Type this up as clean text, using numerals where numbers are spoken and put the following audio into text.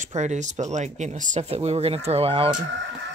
Produce, but like, you know, stuff that we were going to throw out.